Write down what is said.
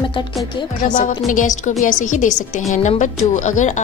में कट करके और अब आप अपने गेस्ट को भी ऐसे ही दे सकते हैं। नंबर 2, अगर